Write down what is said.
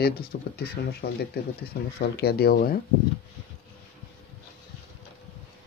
ये दोस्तों 32 नंबर सवाल देखते हैं। 32 नंबर सवाल क्या दिया हुआ है।